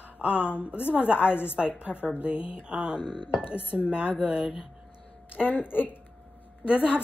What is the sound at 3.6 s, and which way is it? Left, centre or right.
Speech, left.